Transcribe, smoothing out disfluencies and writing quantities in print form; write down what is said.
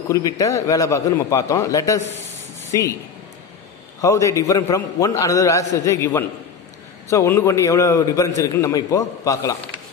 குறிப்பிட்ட வேலை பார்க்க நம்ம பார்த்தோம். Let us see how they different from one another as is given. So ஒன்றுக்கு ஒன்று எவ்வளோ டிஃபரன்ஸ் இருக்குன்னு நம்ம இப்போ பார்க்கலாம்.